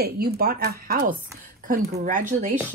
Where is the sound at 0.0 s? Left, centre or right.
Right.